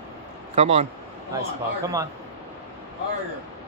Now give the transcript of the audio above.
Come on. Nice ball. Come on. Harder.